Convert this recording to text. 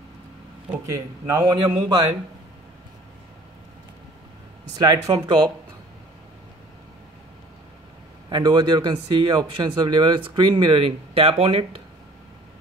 Okay, now on your mobile, slide from top, and over there you can see options available, screen mirroring. Tap on it.